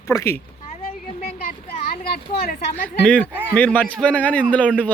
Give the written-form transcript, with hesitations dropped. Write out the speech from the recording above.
ఇప్పటికీ. అదే ఇక మేము వాళ్ళు కట్టుకోవాలి సంవత్సరం. మీరు మర్చిపోయినా కానీ ఇందులో ఉండిపో.